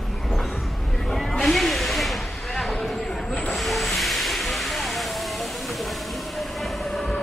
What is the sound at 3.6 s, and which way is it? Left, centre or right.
Vehicle, centre.